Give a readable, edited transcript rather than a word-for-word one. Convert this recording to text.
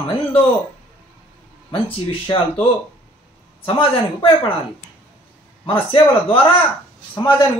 ఎంతో మంచి విషయాలతో సమాజానికి ఉపయోగపడాలి. మన సేవల ద్వారా సమాజానికి.